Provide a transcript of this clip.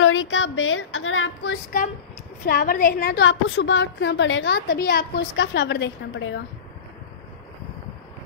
Glory का bell, अगर आपको इसका फ्लावर देखना है तो आपको सुबह उठना पड़ेगा, तभी आपको इसका फ्लावर देखना पड़ेगा।